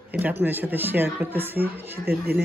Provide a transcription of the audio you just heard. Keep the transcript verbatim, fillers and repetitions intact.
এটা আপনাদের সাথে শেয়ার করতেছি শীতের দিনে।